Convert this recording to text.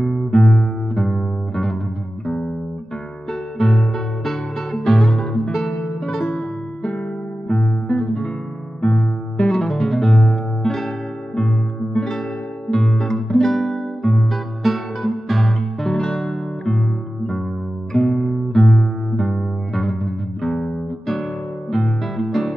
(no speech)